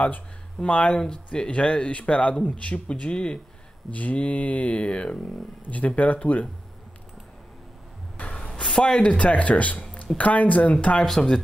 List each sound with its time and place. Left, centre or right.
0.6 s speech: left
1.0 s speech: left
1.5 s speech: left
3.9 s speech: left
5.7 s speech: left
8.2 s music: left
8.5 s speech: left
9.0 s speech: left
11.2 s speech: left